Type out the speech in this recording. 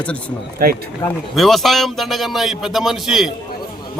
హెచ్చరిస్తున్నాను. వ్యవసాయం దండగన్న ఈ పెద్ద మనిషి.